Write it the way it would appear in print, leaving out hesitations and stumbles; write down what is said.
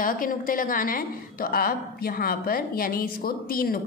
के नुक्ते लगाना है तो आप यहाँ पर यानी इसको 3 नुक्ते।